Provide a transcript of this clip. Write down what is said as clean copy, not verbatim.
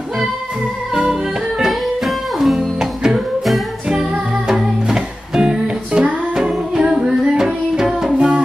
Over the rainbow, bluebirds fly, birds fly over the rainbow.